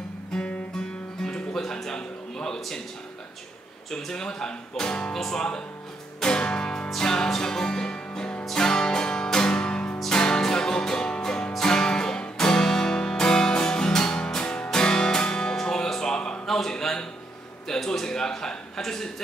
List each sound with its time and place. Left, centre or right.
0.3 s guitar: left
1.2 s music: centre
3.9 s speech: centre
6.2 s music: left
16.4 s a sound: centre
17.6 s speech: centre